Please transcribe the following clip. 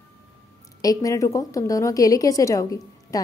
एक मिनट रुको, तुम दोनों अकेले कैसे जाओगी?